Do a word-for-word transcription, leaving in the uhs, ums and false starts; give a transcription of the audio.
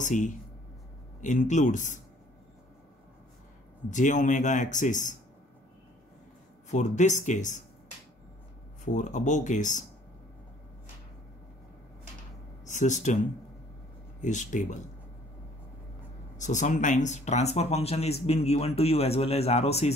C includes j omega axis. For this case, for above case, system is stable. So sometimes transfer function is been given to you as well as R O C.